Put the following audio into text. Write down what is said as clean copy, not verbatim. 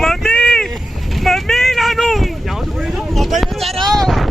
Mummy mummy, ನಾನು ಯಾವ್ದು?